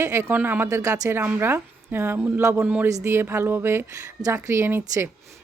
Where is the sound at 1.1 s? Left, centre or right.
Right.